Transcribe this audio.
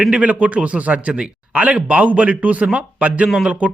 2000 కోట్లు వసూలు సాధించింది. అలాగే బాహుబలి 2 సినిమా 1800 కోట్లు.